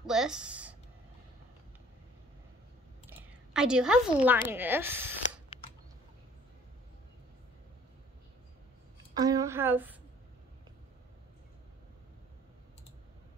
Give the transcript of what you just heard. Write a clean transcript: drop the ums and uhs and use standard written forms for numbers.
Atlas. I do have Linus. I don't have.